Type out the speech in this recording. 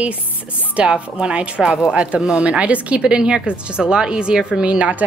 Stuff when I travel at the moment. I just keep it in here because it's just a lot easier for me not to